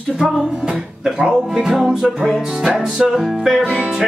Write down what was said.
To frog, the frog becomes a prince. That's a fairy tale.